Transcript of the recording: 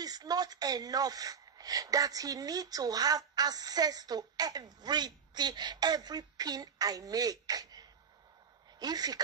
It's not enough that he need to have access to everything, every pin I make. If he